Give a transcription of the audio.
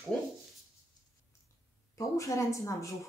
Połóż ręce na brzuchu.